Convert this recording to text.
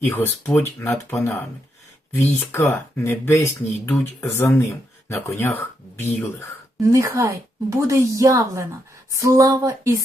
І Господь над панами. Війська небесні йдуть за ним на конях білих. Нехай буде явлена слава і